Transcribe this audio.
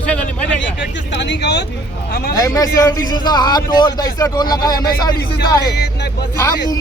आम्ही इकडचे स्थानिक आहोत. आम्हाला MSRDCचा हा टोल, दहिसर टोल नाका MSRDCचा आहे. हा.